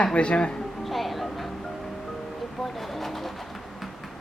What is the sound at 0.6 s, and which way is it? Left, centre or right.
Music, centre.